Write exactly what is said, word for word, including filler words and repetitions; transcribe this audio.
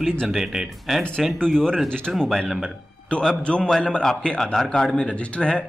Generated and send to your register mobile number. तो अब जो मोबाइल नंबर आपके आधार कार्ड में रजिस्टर है।